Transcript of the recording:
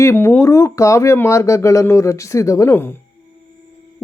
ಈ ಮೂರೂ ಕಾವ್ಯ ಮಾರ್ಗಗಳನ್ನು ರಚಿಸಿದವನು.